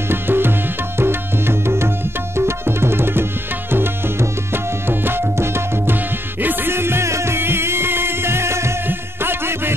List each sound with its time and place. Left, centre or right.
0.1 s tabla: right
0.9 s music: right
2.3 s tabla: right
3.7 s music: right
4.8 s tabla: right
6.4 s music: right